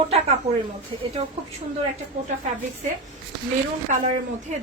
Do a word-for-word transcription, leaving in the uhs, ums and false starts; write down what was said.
কোটা কাপড়ের মধ্যে, এটাও খুব সুন্দর একটা কোটা ফ্যাব্রিক্সে মেরুন কালারের মধ্যে।